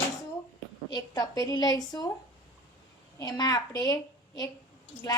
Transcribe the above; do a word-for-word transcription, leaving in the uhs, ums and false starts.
એક તપેલી લઈશું, એમાં આપણે એક ગ્લાસ.